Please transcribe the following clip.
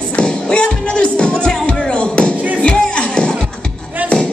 We have another small town girl. Yeah.